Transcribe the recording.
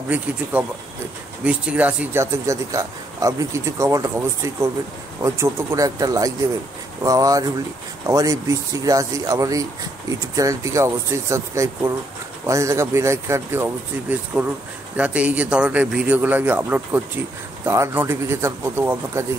আপনি কিছু বৃশ্চিক রাশির জাতক জাতিকা, আপনি কিছু কমেন্ট অবশ্যই করবেন এবং ছোটো করে একটা লাইক দেবেন। এবং আবার বলি, আমার এই বৃশ্চিক রাশি, আমার এই ইউটিউব চ্যানেলটিকে অবশ্যই সাবস্ক্রাইব করুন, পাশে থাকা বেল আইকনটি অবশ্যই প্রেস করুন, যাতে এই যে ধরনের ভিডিওগুলো আমি আপলোড করছি তার নোটিফিকেশান প্রথম আপনার কাছে।